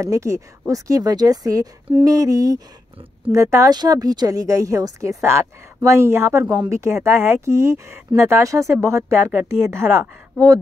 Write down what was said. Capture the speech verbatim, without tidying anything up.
की, उसकी वजह से मेरी नताशा भी चली गई है उसके साथ। वहीं यहाँ पर गोम्बी कहता है कि नताशा से बहुत प्यार करती है धरा, वो।